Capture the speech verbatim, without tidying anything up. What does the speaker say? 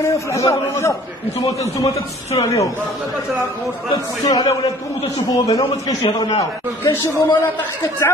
في الحجر. أنتم أنتم تتستروا عليهم، تتستروا على ولادكم وتشوفوهم هنا وما كاينش يهضر معاهم. كنشوفوا مناطق كتعاود.